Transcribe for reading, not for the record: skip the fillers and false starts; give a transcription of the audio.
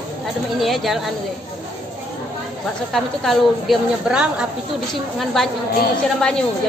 Ada ini ya, jalan anu ya. Maksud kami tu kalau dia menyeberang, api tu disiram banyu.